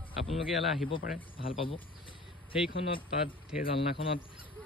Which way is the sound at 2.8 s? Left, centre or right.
Centre.